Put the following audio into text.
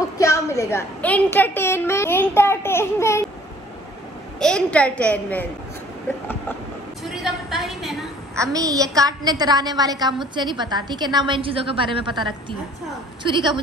क्या मिलेगा? Entertainment, entertainment, entertainment. छुरी का पता ही नहीं ना। अम्मी, ये काटने तराने वाले काम मुझसे नहीं पता, ठीक है ना? मैं इन चीजों के बारे में पता रखती हूँ। अच्छा। छुरी का।